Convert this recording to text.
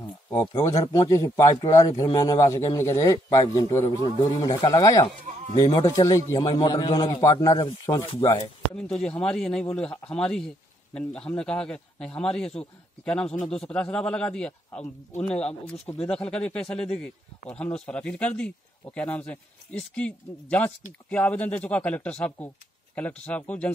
और फिर उधर पहुंचे, फिर पाइप तोड़ा रहे। फिर मैंने वहां से कहा, मैंने कहा रे पाइप जिन तोड़े, उसने डोरी में ढक्का लगाया, मेरी मोटर चल रही थी, हमारी मोटर दोनों की पार्टनर सोच हुआ है। जमीन तो जी हमारी है, नहीं बोले हमारी है। हमने कहा कि नहीं हमारी है, सो क्या नाम से उन्होंने 250 दावा लगा दिया। उनने उसको बेदखल कर पैसा ले देंगे और हमने उस पर अपील कर दी। और क्या नाम से इसकी जांच के आवेदन दे चुका कलेक्टर साहब को जन।